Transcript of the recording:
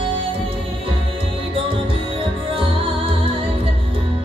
Gonna be a bride.